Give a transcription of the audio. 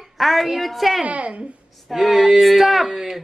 Are you 10? Stop. Stop.